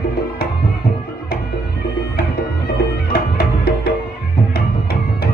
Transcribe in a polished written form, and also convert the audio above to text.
(no speech)